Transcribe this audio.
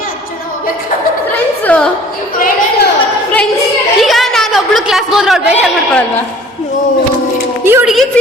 Friends friends. ಈಗ ನಾನು ಒಬ್ಳು ಕ್ಲಾಸ್ಗೆ ಹೋದ್ರೆ ಅವಳು ಬೇಜಾರು ಮಾಡ್ಕೊಳಲ್ವಾ? ಈ ಹುಡುಗಿ.